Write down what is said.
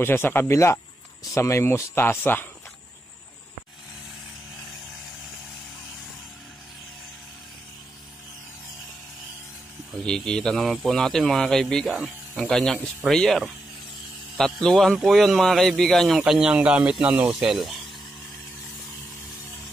Siya sa kabila, sa may mustasa. Makikita naman po natin mga kaibigan ang kanyang sprayer. Tatluhan po yun mga kaibigan yung kanyang gamit na nozzle.